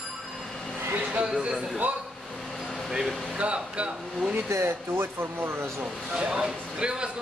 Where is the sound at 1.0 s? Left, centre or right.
Right.